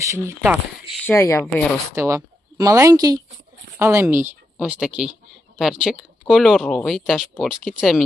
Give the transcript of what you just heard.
Так, ще я виростила маленький, але мій ось такий перчик, кольоровий, теж польський. Це мій.